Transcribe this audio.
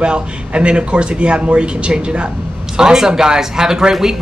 Bell. And then, of course, if you have more, you can change it up. Awesome, guys. Have a great week.